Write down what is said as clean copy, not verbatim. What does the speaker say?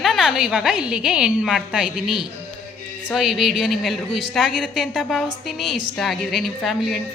ನಾನು ಇವಾಗ ಇಲ್ಲಿಗೆ ಎಂಡ್ ಮಾಡ್ತಾ ಇದ್ದೀನಿ. ಸೊ ಈ ವಿಡಿಯೋ ನಿಮ್ಮೆಲ್ರಿಗೂ ಇಷ್ಟ ಆಗಿರುತ್ತೆ ಅಂತ ಭಾವಿಸ್ತೀನಿ. ಇಷ್ಟ ಆಗಿದ್ರೆ ನಿಮ್ಮ ಫ್ಯಾಮಿಲಿ ಆ್ಯಂಡ್